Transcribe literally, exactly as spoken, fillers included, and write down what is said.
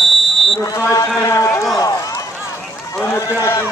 Number five, timeout call. On the tackle.